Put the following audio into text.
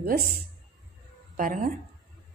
பாருங்கள்.